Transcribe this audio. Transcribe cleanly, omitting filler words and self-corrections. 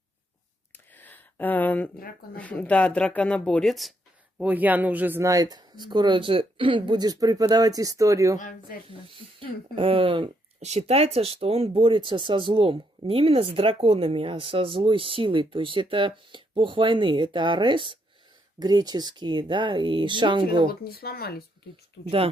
Да, драконоборец. О, Яна уже знает. Скоро уже будешь преподавать историю. Обязательно. Считается, что он борется со злом. Не именно с драконами, а со злой силой. То есть это бог войны. Это Арес греческий, да, и Шанго. Вот не сломались вот эти штучки. Да.